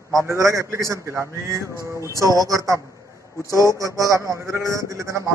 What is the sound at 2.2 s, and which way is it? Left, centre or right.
Speech, right.